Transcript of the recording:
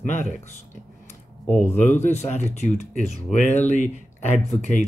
Mathematics. Although this attitude is rarely advocated.